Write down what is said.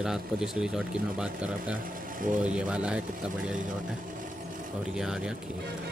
रात को जिस रिजॉर्ट की मैं बात कर रहा था वो ये वाला है, कितना बढ़िया रिजॉर्ट है। और ये आ गया खेत।